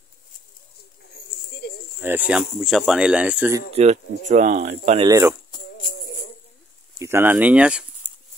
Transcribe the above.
Hacían mucha panela. En estos sitios mucho el panelero. Aquí están las niñas.